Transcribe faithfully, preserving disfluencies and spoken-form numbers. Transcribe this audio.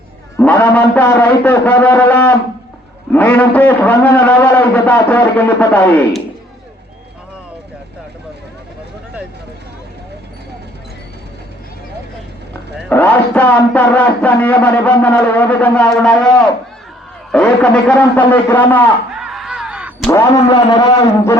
మనమంతా రైతు సోదరులం, మీ నుంచి స్పందన రావాలి. ఈ జత చివరికి వెళ్ళిపోతాయి. రాష్ట్ర అంతర్రాష్ట్ర నియమ నిబంధనలు ఏ విధంగా ఉన్నాయో ఏక నికరంపల్లి గ్రామ గ్రామంలో నిర్వహించిన.